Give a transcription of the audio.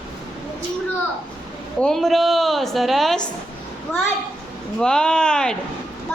ઉમરો. સરસ. વડ. વડ.